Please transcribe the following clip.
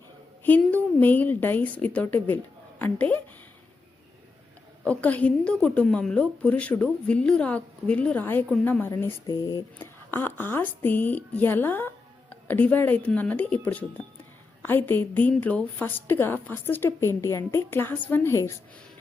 Hindu male dies without a will అంటే ఒక హిందూ కుటుంబంలో పురుషుడు విల్లు రాయకుండా మరణిస్తే ఆ ఆస్తి ఎలా డివైడ్ అవుతుందన్నది ఇప్పుడు చూద్దాం. అయితే దీంట్లో ఫస్ట్ స్టెప్ ఏంటి అంటే క్లాస్ 1 హెయిర్స్.